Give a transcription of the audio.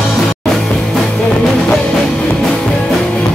(no speech)